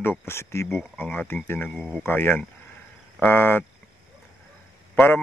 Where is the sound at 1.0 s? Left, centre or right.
Left.